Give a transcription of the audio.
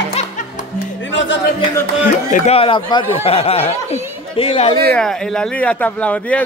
Y nosotros viendo todo aquí. Y toda la patria. Y la liga está aplaudiendo.